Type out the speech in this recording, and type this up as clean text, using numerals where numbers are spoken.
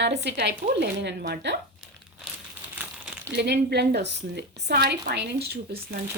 Banarasi type Lenin అనమాట. Lenin blend వస్తుంది. Sorry పైనుంచి చూపిస్తున్నాను.